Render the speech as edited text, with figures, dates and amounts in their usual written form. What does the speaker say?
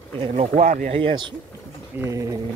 Los guardias y eso.